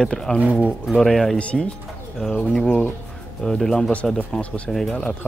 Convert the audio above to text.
Être à nouveau lauréat ici, au niveau de l'ambassade de France au Sénégal.